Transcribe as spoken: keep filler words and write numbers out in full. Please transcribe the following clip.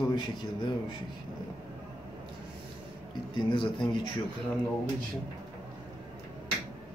Bu şekilde, bu şekilde. Gittiğinde zaten geçiyor. Kranla olduğu için.